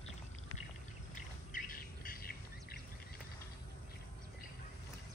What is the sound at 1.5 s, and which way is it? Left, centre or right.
Bird, left.